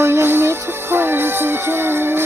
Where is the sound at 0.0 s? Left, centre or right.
Right.